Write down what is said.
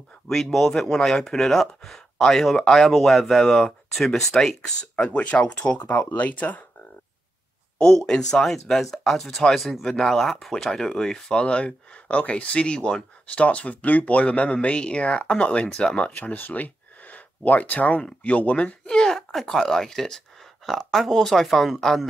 Read more of it when I open it up. I am aware there are two mistakes, which I'll talk about later. All inside, there's advertising the Now app, which I don't really follow. Okay, CD1 starts with Blue Boy, Remember Me. Yeah, I'm not really into that much, honestly. White Town, Your Woman. Yeah, I quite liked it. I've also found Anne.